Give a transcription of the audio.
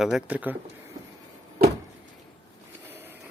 Електрика.